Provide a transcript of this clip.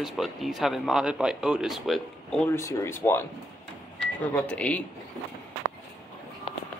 But these have been modded by Otis with older Series 1. We're about to 8.